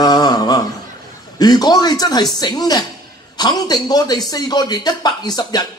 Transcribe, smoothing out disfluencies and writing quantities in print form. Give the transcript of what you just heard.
係嘛？如果你真係醒嘅，肯定我哋4個月120日。